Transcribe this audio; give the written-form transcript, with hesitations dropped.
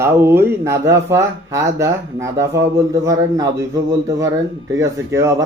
ওই নাদাফা হাদা, নাদাফাও বলতে পারেন, নাদিফও বলতে পারেন, ঠিক আছে। কেউ আবার।